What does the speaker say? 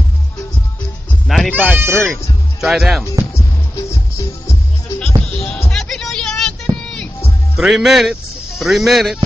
95.3. Try them. Happy New Year, Anthony! 3 minutes. 3 minutes.